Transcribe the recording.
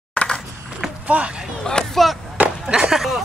Fuck! Oh, fuck!